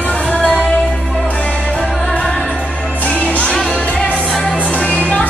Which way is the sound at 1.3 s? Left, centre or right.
Left.